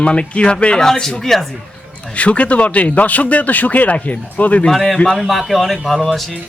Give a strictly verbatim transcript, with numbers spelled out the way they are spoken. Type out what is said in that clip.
মানে কিভাবে আমি অনেক সুখী আছি। সুখে তো বটেই, দর্শকদের তো সুখে রাখেন প্রতিদিন। মানে আমি মাকে অনেক ভালোবাসি।